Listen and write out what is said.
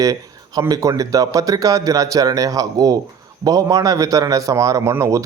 ಹಮ್ಮಿಕೊಂಡಿದ್ದ ಪತ್ರಿಕಾ ದಿನಾಚರಣೆ ಹಾಗೂ ಬಹುಮಾನ ವಿತರಣೆ ಸಮಾರಂಭವನ್ನು.